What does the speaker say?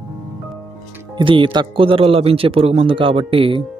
ఇది తక్కువ ధరలో లభించే పురుగు మందు కాబట్టి.